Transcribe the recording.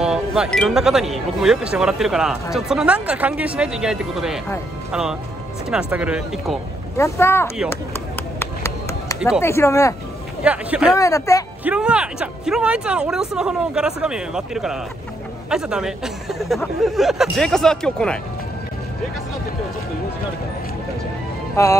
まあいろんな方に僕もよくしてもらってるから、ちょっとそのなんか還元しないといけないってことで、好きなスタグル1個。やったー。いいよ。行こう。だってヒロム。いや、ヒロムだって。ヒロムは、じゃあヒロムあいつは俺のスマホのガラス画面割ってるから、あいつはダメ。J カスは今日来ない。 J カスだって今日ちょっと用事があるから。あ。